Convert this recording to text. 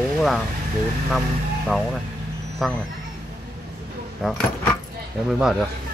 Là 456 này, xăng này. Đó, thế mới mở được.